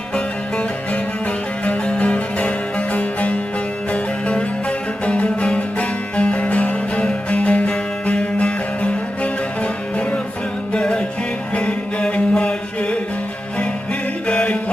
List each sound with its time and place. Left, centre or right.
1.6 s music: left
10.8 s music: centre
14.3 s music: centre